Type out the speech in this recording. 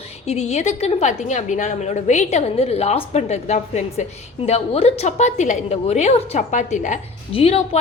இது எதுக்குன்னு பார்த்தீங்க அப்படின்னா நம்மளோட வெயிட்டை வந்து லாஸ் பண்ணுறதுக்கு தான் ஃப்ரெண்ட்ஸு. இந்த ஒரு சப்பாத்தியில், இந்த ஒரே ஒரு சப்பாத்தியில் 0.